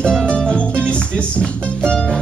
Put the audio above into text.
Vær optimistisk.